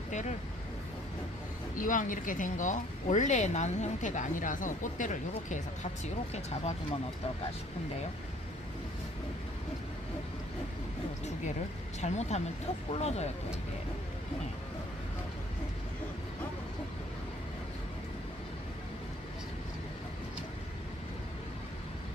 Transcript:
꽃대를 이왕 이렇게 된 거 원래 난 형태가 아니라서 꽃대를 이렇게 해서 같이 이렇게 잡아주면 어떨까 싶은데요. 두 개를 잘못하면 톡 부러져요 또 이게. 네.